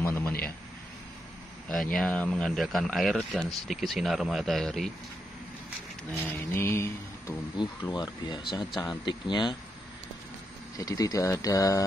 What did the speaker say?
Teman-teman ya. Hanya mengandalkan air dan sedikit sinar matahari. Nah, ini tumbuh luar biasa cantiknya. Jadi tidak ada.